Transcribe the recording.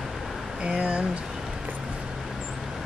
And